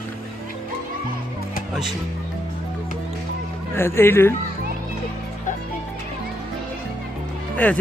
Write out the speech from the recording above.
Ayşe. Evet, Eylül. Evet.